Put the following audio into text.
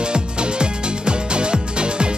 (no speech)